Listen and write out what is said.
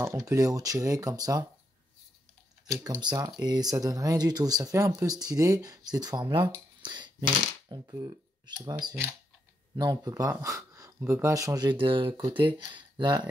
On peut les retirer comme ça et comme ça, et ça donne rien du tout. Ça fait un peu stylé cette forme là, mais on peut, je sais pas si, non, on peut pas, on peut pas changer de côté. Là.